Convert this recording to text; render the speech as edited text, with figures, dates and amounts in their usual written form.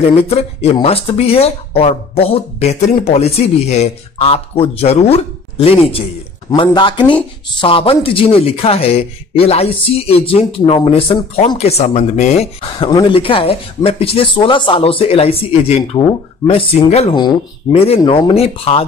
मेरे मित्र, ये मस्त भी है और बहुत बेहतरीन पॉलिसी भी है, आपको जरूर लेनी चाहिए। मंदाकिनी सावंत जी ने लिखा है LIC agent nomination form के संबंध में। उन्होंने लिखा है, मैं पिछले 16 सालों से LIC agent हूं, मैं सिंगल हूं, मेरे नॉमिनी